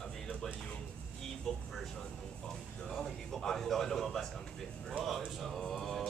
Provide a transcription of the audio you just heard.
Available yung e-book version ng comic doon. Oh, may e-book pa rin Bago pa download. lumabas ang print version. Wow, ayos ah. Oh.